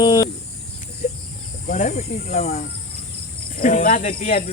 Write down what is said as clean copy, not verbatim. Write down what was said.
করে পিটিলাম। বাদে টিয়া।